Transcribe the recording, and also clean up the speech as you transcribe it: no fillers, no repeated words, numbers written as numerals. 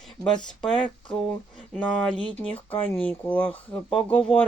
Безпеку на літніх канікулах. Поговоримо.